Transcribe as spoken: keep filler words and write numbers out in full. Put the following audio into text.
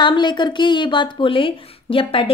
नाम लेकर के ये बात बोले या।